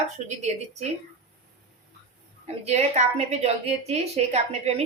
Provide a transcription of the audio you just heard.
সুজি দিয়ে দিচ্ছি। আমি যে কাপ মেপে জল দিয়েছি সেই কাপ মেপে আমি